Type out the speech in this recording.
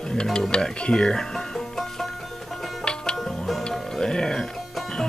I'm going to go back here. One will go there.